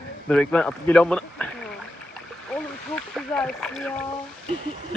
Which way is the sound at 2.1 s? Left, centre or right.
Centre.